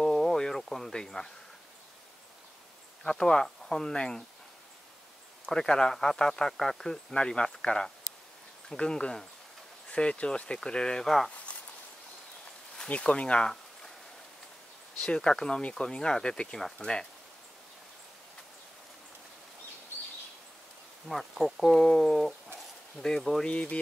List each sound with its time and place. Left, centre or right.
0.0 s a sound: centre
3.0 s speech: centre
5.5 s speech: centre
12.7 s speech: centre
15.0 s speech: centre
21.1 s speech: centre
23.4 s speech: left